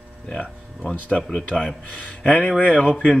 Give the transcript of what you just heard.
Yeah, one step at a time. Anyway, I hope you